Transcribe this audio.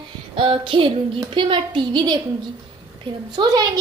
खेलूंगी, फिर मैं टीवी देखूंगी, फिर हम सो जाएंगे।